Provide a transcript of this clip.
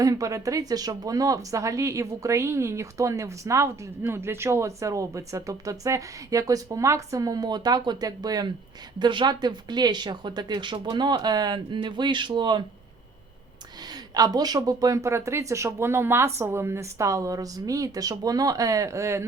Імператриці, щоб воно взагалі і в Україні ніхто не взнав, ну, для чого це робиться. Тобто це якось по максимуму отак от якби держати в клещах отаких, щоб воно не вийшло. Або щоб по імператриці, щоб воно масовим не стало, розумієте? Щоб воно.